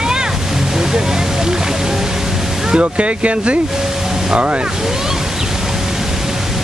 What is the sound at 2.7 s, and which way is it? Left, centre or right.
Speech, right.